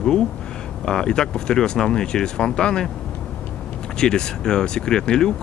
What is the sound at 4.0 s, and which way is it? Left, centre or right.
Speech, centre.